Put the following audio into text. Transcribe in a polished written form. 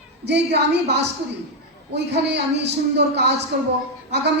যেই গ্রামে বাস করি ওইখানে আমি সুন্দর কাজ করব। আগামী।